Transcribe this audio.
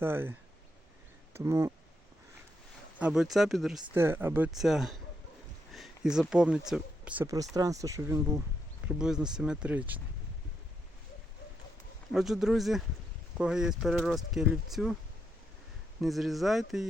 Тому або ця підросте, або ця. І заповниться все пространство, щоб він був приблизно симетричний. Отже, друзі, у кого є переростки ялівцю, не зрізайте їх.